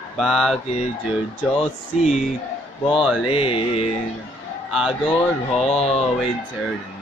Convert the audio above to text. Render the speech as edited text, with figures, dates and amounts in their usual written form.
Bakit Josie Bolin I go home.